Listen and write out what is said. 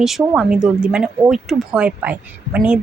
এসেও আমি দোল দিই, মানে ও একটু ভয় পায়, মানে।